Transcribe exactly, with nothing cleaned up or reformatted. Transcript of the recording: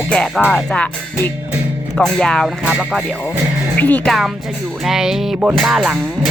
แก่ก็จะอีก กองยาวนะครับ แล้วก็เดี๋ยวพิธีกรรมจะอยู่ในบนบ้านหลัง